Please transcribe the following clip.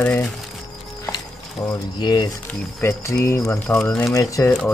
है और ये इसकी बैटरी 1000 mAh है। और।